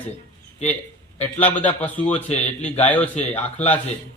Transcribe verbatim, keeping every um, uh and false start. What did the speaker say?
છે કે એટલા બધા પશુઓ છે, એટલી ગાયો છે, આખલા છે.